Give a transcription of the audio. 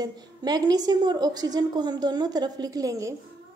Magnesium और oxygen को हम दोनों तरफ लिख लेंगे।